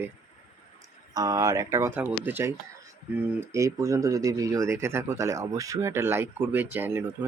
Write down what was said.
আর একটা কথা বলতে চাই, এই পর্যন্ত যদি ভিডিও দেখে থাকো তাহলে অবশ্যই একটা লাইক করবে, চ্যানেলে নতুন।